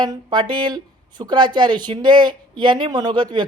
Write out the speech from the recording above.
पाटील, शुक्राचार्य शिंदे यांनी मनोगत व्यक्त.